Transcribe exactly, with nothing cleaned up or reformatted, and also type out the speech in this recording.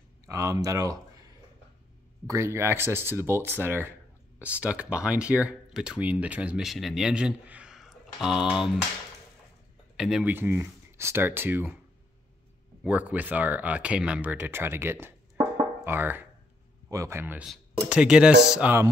Um, that'll grant you access to the bolts that are stuck behind here between the transmission and the engine. Um, and then we can start to work with our uh, K-member to try to get our oil pan loose. To get us um,